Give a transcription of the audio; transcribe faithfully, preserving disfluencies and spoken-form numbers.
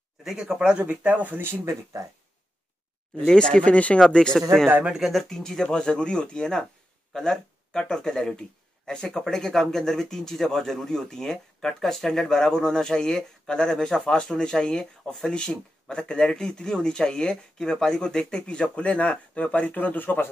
तो देखिए कपड़ा जो बिकता है वो फिनिशिंग पे बिकता है। जैसे लेस की डायमंड, फिनिशिंग आप देख सकते जैसे सर हैं। डायमंड के अंदर तीन चीज़ें बहुत ज़रूरी होती है ना, कलर, कट और क्लैरिटी। ऐसे कपड़े के काम के अंदर भी तीन चीज़ें बहुत ज़रूरी होती हैं। कट का स्टैंडर्ड बराबर होना चाहिए, कलर हमेशा फास्ट होने चाहिए और फिनिशिंग मतलब क्लैरिटी इतनी होनी चाहिए कि व्यापारी को देखते ही पीस जब खुले ना तो व्यापारी तुरंत उसको पसंद।